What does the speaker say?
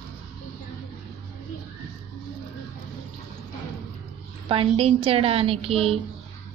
పండించడానికి.